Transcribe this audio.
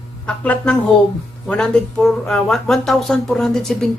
Aklat ng Job, 104, 1470.